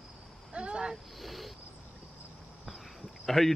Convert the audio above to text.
Inside. Are you